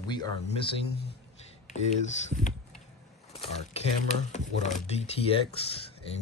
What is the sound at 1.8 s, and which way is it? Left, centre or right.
Speech, left.